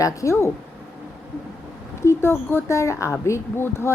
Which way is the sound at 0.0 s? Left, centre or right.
Left.